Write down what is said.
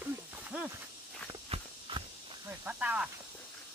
Mày phát tao à?